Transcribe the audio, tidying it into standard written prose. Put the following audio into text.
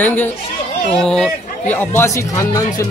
रहेंगे। तो ये अब्बासी खानदान से।